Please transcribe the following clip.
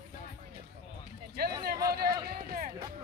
Get in there, Mo, get in there.